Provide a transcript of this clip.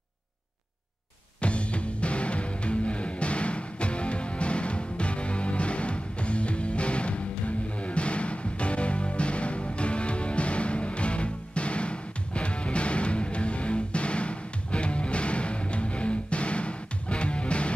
(no speech)